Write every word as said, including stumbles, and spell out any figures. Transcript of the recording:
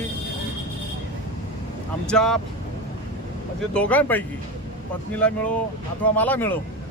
आमच्या म्हणजे दोघांपैकी पत्नीला मिळो अथवा मला मिळो.